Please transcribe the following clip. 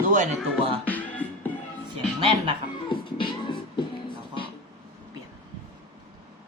ด้วยในตัว เสียงแน่นนะครับ เราก็เปลี่ยน